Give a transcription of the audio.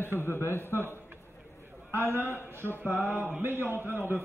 Of the Best, Alain Chopard, meilleur entraîneur de